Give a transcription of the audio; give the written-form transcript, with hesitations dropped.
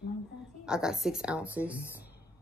I got 6 ounces.